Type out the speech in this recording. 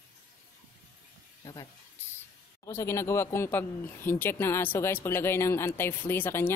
Look at. Ako sa ginagawa kong pag-inject ng aso, guys, paglagay ng anti-flea sa kanya.